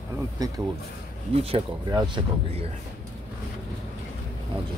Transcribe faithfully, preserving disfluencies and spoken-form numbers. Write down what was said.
I don't think it would. You check over there. I'll check over here. I'll just.